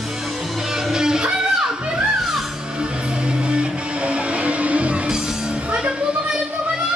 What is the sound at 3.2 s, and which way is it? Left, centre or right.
Music, centre.